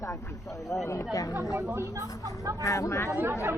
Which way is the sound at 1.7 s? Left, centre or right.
Right.